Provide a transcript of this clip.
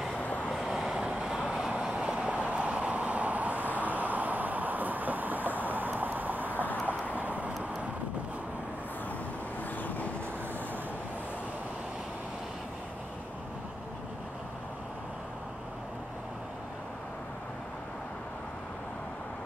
(no speech)